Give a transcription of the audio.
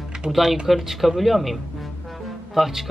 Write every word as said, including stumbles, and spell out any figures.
Buradan yukarı çıkabiliyor muyum? Ah, çık.